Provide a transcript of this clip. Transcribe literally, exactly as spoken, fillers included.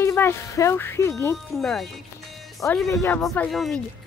Vai ser o seguinte, meu gente. Hoje eu vou fazer um vídeo.